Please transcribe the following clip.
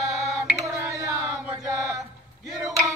Mura ya moja.